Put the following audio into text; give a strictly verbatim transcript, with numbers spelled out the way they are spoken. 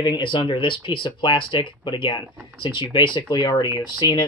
Is under this piece of plastic, but again, since you basically already have seen it,